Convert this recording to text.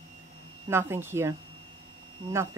Nothing here. Nothing.